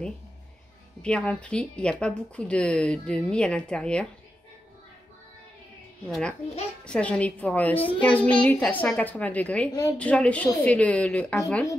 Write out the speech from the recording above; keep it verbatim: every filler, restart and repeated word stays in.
Bien rempli, il n'y a pas beaucoup de, de mie à l'intérieur. Voilà, ça j'en ai pour quinze minutes à cent quatre-vingts degrés. Toujours le chauffer le, le avant.